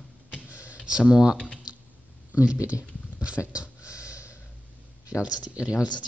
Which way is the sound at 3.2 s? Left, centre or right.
Right.